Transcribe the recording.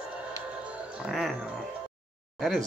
Wow. That is